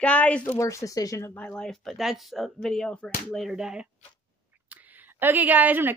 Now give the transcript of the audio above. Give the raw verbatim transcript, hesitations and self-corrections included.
Guys, the worst decision of my life, but that's a video for a later day. Okay, guys, I'm gonna